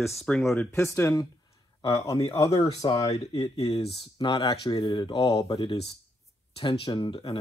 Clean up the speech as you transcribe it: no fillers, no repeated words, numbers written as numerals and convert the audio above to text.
This spring-loaded piston. On the other side, it is not actuated at all, but it is tensioned and